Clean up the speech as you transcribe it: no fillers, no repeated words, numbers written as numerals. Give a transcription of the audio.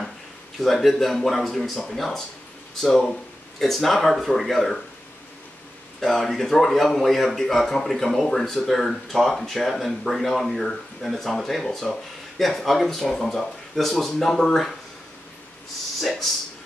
Because I did them when I was doing something else. So it's not hard to throw together. You can throw it in the oven while you have a company come over and sit there and talk and chat, and then bring it out and it's on the table. So yeah, I'll give this one a thumbs up. This was number 6.